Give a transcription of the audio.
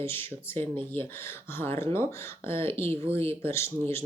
Що це не є гарно, і ви, перш ніж